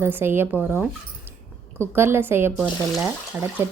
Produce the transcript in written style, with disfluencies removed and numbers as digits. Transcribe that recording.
செய்ய போகிறோம். குக்கரில் செய்ய போகிறதில்ல, வடைச்சட்டி.